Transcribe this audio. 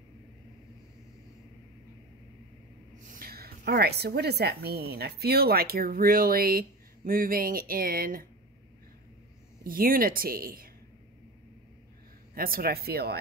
All right, so what does that mean? I feel like you're really moving in unity. That's what I feel like.